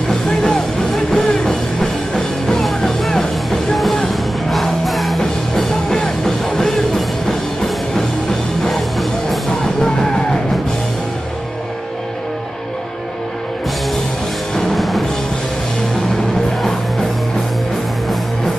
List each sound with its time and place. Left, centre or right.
0.1 s music: centre
14.5 s music: centre